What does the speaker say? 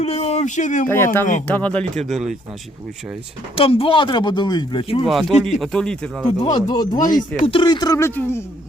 Бля, вообще нема. Та ні, там, нахуй. там треба літр долити, значить, виходить. Там два треба долить, блядь. І два, то літр треба Тут два, літр. Тут 3 літри, блядь.